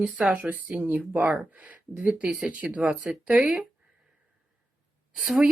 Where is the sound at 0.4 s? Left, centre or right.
Right.